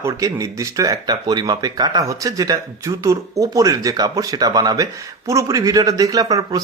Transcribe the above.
কাপড়কে নির্দিষ্ট একটা পরিমাপে কাটা হচ্ছে, যেটা জুতোর ওপরের যে কাপড় সেটা বানাবে। পুরোপুরি ভিডিওটা দেখলে আপনারা।